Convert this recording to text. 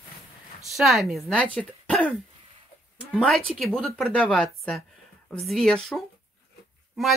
Шами, значит, мальчики будут продаваться. Взвешу.